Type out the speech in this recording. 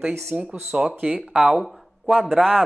5, só que ao quadrado.